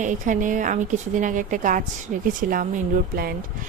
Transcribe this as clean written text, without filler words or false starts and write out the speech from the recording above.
এখানে আমি কিছুদিন আগে একটা গাছ রেখেছিলাম, ইনডোর প্ল্যান্ট।